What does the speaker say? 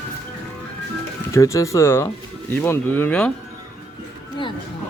결제했어요. 2번 누르면 그냥.